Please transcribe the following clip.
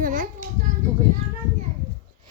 Zaman? Bugün.